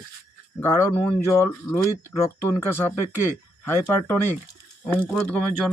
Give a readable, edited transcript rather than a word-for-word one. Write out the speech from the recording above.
গাঢ় নুন জল লোহিত রক্তকণিকা সাপেক্ষে হাইপারটনিক। অঙ্কুরোদ্গমের জন্য।